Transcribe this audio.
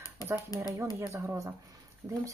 Західний район, є загроза. Дивимося.